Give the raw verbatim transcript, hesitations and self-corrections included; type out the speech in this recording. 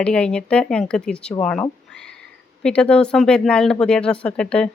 കഴിഞ്ഞിട്ട് ഞങ്ങൾക്ക് തിരിച്ചു പോകണം. പിറ്റേ ദിവസം പെരുന്നാളിന് പുതിയ ഡ്രസ്സൊക്കെ ഇട്ട്.